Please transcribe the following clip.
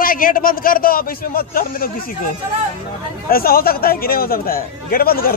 Gate बंद कर दो, अब इसमें मत करने दो किसी को। ऐसा हो सकता है कि नहीं हो सकता है? गेट बंद कर।